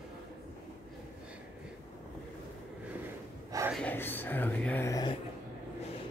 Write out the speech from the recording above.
Okay, so we got.